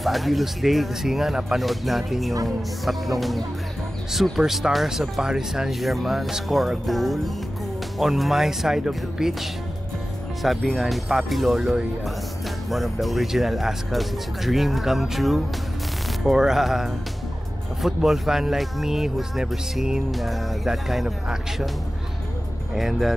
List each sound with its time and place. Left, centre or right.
0.0 s speech: centre
10.4 s speech: centre
22.8 s speech: centre